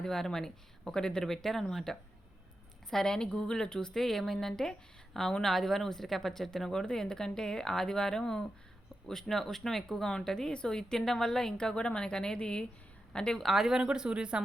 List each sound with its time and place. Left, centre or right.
0.0 s speech: centre
13.4 s speech: centre
13.7 s speech: centre